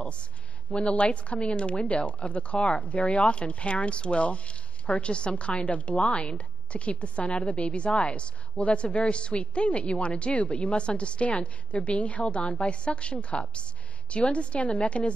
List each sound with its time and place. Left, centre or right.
0.7 s a woman's voice: left
5.9 s a woman's voice: left